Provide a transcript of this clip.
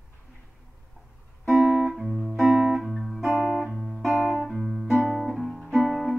(no speech)